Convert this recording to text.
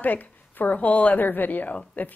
Topic for a whole other video. If